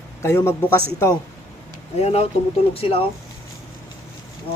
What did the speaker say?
Kayo magbukas ito. Ayan oh, tumutunog sila oh.